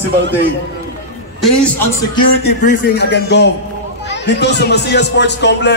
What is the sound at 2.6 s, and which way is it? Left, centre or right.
Speech, left.